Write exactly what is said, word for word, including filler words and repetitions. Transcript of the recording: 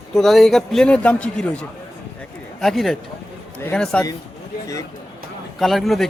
তো দাদা, এখানে প্লেনের দাম কী কী রয়েছে? একই রেট। এখানে সাত কালারগুলো দেখ।